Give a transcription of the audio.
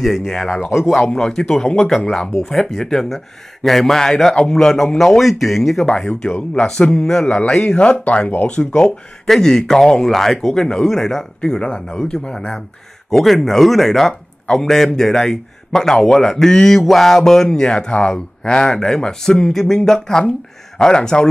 Về nhà là lỗi của ông thôi, chứ tôi không có cần làm bùa phép gì hết trơn đó. Ngày mai đó ông lên ông nói chuyện với cái bà hiệu trưởng là xin là lấy hết toàn bộ xương cốt, cái gì còn lại của cái nữ này đó, cái người đó là nữ chứ không phải là nam, của cái nữ này đó, ông đem về đây, bắt đầu là đi qua bên nhà thờ ha, để mà xin cái miếng đất thánh ở đằng sau.